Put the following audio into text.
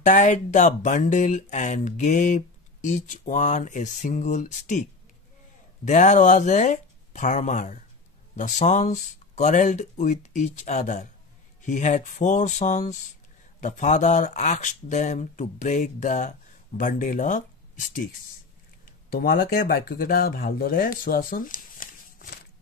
Tied the bundle and gave each one a single stick. There was a farmer. The sons quarreled with each other. He had four sons. The father asked them to break the bundle of sticks. তোমালোকে বাক্যকেইটা ভালদৰে চোৱাচোন।